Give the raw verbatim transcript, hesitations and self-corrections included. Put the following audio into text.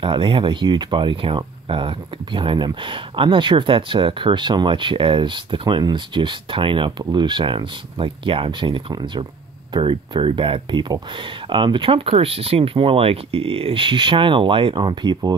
Uh, they have a huge body count uh, behind them. I'm not sure if that's a curse so much as the Clintons just tying up loose ends. Like, yeah, I'm saying the Clintons are very, very bad people. Um, the Trump curse seems more like she shine a light on people.